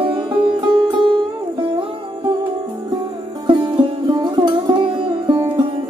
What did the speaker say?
(no speech)